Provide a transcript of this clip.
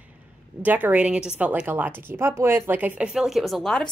Decorating, it just felt like a lot to keep up with. Like, I feel like it was a lot of